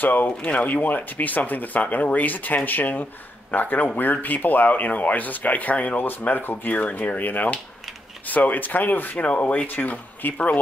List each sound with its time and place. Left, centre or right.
0.0 s speech: left
0.4 s speech: left